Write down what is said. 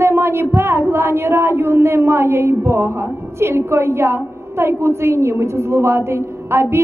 Нема ні пекла, ні раю, немає й Бога. Тільки я, та й куций німець узлуватий, а.